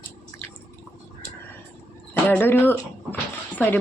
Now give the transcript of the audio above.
അല്ലാണ്ടൊരു.